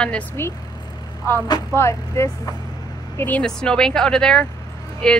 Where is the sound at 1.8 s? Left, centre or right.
Left.